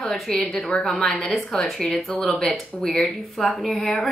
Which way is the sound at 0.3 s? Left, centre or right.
Centre.